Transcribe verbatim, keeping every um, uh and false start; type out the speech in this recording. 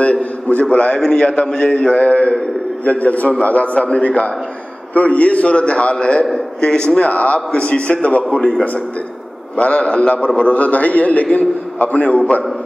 मुझे बुलाया भी नहीं जाता, मुझे जो है जल जलसों में आज़ाद साहब ने भी कहा। तो ये सूरत हाल है कि इसमें आप किसी से तवक्को नहीं कर सकते। बहरहाल अल्लाह पर भरोसा तो है ही है, लेकिन अपने ऊपर।